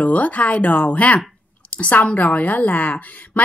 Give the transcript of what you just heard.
Rửa thay đồ ha. Xong rồi á là.